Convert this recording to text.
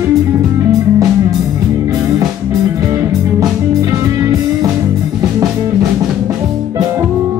(no speech)